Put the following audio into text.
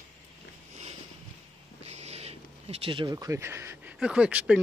Let's just have a quick spin.